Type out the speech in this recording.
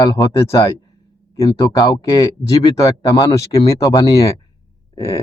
হতে চায়, কিন্তু কাউকে জীবিত একটা মানুষকে মৃত বানিয়ে।